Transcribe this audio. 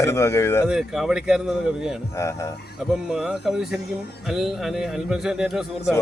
ആ കവിത? അത് കാവടിക്കാരൻ എന്ന കവിതയാണ്. അപ്പം ആ കവിത ശരിക്കും അനിൽ മനുഷ്യന്റെ ഏറ്റവും സുഹൃത്താണ്.